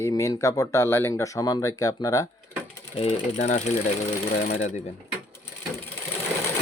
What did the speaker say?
এই মেন কাপড়টা লাইলিংটা সমান রেখে আপনারা এই ডানা সেলাইটা এভাবে ঘুরায় মাইরা দিবেন।